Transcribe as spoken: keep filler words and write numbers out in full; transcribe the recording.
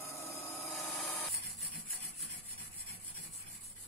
(no speech)